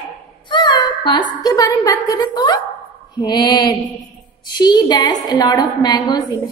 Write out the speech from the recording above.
था। पास्ट के बारे में बात कर रहे तो had. She dash a lot of mangoes in.